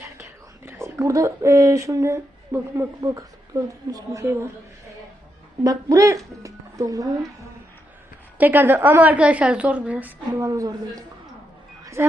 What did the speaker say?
Burada şimdi bakın bakın bakın, gördüğünüz bir şey var. Bak buraya doldurun. Tekrardan ama arkadaşlar zor biraz. Ama bana zor değil. Sen